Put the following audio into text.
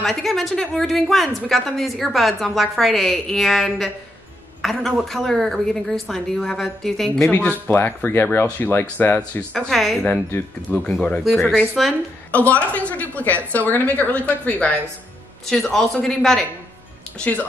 I think I mentioned it when we were doing Gwen's. We got them these earbuds on Black Friday, and I don't know what color are we giving Gracelyn. Do you have a, do you think? Maybe just black for Gabrielle. She likes that. She's okay. And then blue can go to Blue Grace. For Gracelyn. A lot of things are duplicate, so we're gonna make it really quick for you guys. She's also getting bedding. She's